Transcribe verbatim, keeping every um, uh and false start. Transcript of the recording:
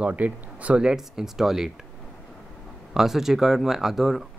Got it. So let's install it. Also check out my other